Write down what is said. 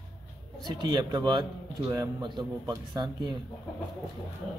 City Abbottabad जो है मतलब वो पाकिस्तान के।